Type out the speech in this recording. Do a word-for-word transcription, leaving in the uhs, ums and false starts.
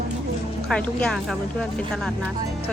ขายทุกอย่างค่ะเพื่อนๆเป็นตลาดนัด